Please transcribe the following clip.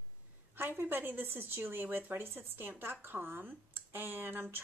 Hi everybody, this is Julie with ReadySetStamp.com, and I'm